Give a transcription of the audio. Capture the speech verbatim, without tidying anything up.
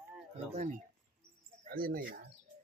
அதானே. அது என்னய்யா?